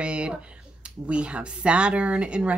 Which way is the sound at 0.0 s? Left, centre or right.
Right.